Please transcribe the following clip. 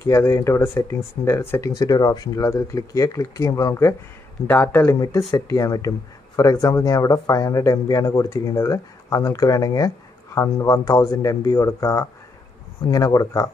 അത് കഴിഞ്ഞിട്ട് ഇവിടെ സെറ്റിങ്സിന്റെ ഒരു ഓപ്ഷൻ ഉണ്ടല്ലോ, അതിൽ ക്ലിക്ക് ചെയ്യുക. ക്ലിക്ക് ചെയ്യുമ്പോൾ നമുക്ക് data limit set ചെയ്യാൻ പറ്റും. ഫോർ എക്സാമ്പിൾ ഞാൻ ഇവിടെ 500 MB ആണ് കൊടുത്തിരിക്കുന്നത്. അത് നിങ്ങൾക്ക് വേണമെങ്കിൽ 1000 MB കൊടുക്കുക, ഇങ്ങനെ കൊടുക്കുക.